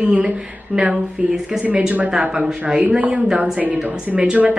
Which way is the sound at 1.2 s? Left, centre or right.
Right.